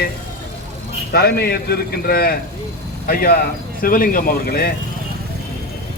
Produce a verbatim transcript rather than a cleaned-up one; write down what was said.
தலைமை ஏற்றிருக்கின்ற ஐயா சிவலிங்கம் அவர்களே.